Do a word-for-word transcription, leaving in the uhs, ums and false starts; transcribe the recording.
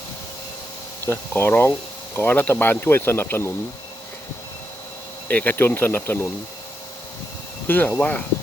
นะขอร้องขอรัฐบาลช่วยสนับสนุน เอกชนสนับสนุน เพื่อว่า